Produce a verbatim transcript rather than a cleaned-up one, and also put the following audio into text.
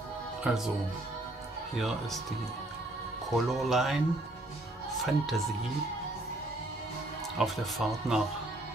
Also hier ist die Color Line Fantasy auf der Fahrt nach.